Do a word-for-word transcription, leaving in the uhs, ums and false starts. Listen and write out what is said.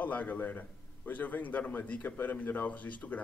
Olá galera, hoje eu venho dar uma dica para melhorar o registro gráfico.